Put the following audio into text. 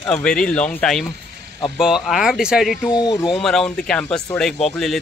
A very long time. अब I have decided to roam around the campus, थोड़ा एक walk ले लेते।